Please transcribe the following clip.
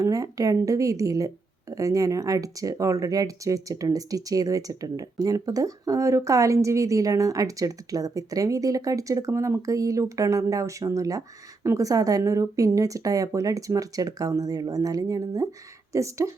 അങ്ങനെ രണ്ട് വീതിയിൽ ഞാൻ ഓൾറെഡി അടിച്ച് വെച്ചിട്ടുണ്ട്, സ്റ്റിച്ച് ചെയ്ത് വെച്ചിട്ടുണ്ട്. ഞാനിപ്പോൾ ഇത് ഒരു കാലിഞ്ച് വീതിയിലാണ് അടിച്ചെടുത്തിട്ടുള്ളത്. അപ്പോൾ ഇത്രയും വീതിയിലൊക്കെ അടിച്ചെടുക്കുമ്പോൾ നമുക്ക് ഈ ലൂപ്പ് ടേണറിന്റെ ആവശ്യമൊന്നുമില്ല. നമുക്ക് സാധാരണ ഒരു പിന്ന് വെച്ചിട്ടായാൽ പോലും അടിച്ച് മറിച്ചെടുക്കാവുന്നതേ ഉള്ളൂ. എന്നാലും ഞാനൊന്ന് ജസ്റ്റ്